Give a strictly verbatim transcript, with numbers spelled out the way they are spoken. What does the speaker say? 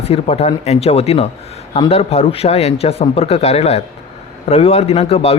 नासीर पठाण यांच्या वतीनं आमदार फारुख शाह यांच्या संपर्क कार्यालयात रविवार दिनांक बावीस.